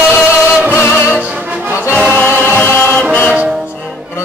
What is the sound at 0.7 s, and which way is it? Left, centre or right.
Music, left.